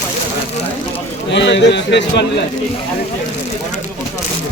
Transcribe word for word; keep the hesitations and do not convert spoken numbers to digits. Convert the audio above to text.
Fresh bundle.